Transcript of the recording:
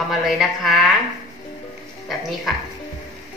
มาเลยนะคะ แบบนี้ค่ะ